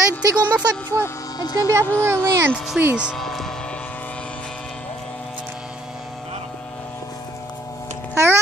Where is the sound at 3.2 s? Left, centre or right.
Centre.